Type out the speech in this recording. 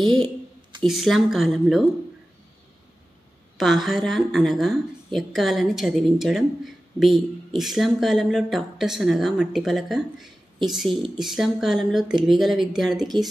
ఏ ఇస్లాం కాలంలో పహరాన్ అనగా ఎక్కాలని చదివించడం. బి ఇస్లాం కాలంలో టాక్టస్ అనగా మట్టి పలక. సి ఇస్లాం కాలంలో తెలివిగల విద్యార్థికి.